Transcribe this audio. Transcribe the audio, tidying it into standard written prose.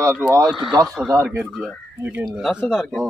तो आज तो 10,000 गिर गया, यकीन। 10,000 गिर।